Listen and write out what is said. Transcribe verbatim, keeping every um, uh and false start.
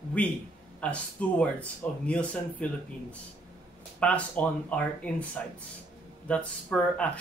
We, as stewards of Nielsen Philippines, pass on our insights that spur action.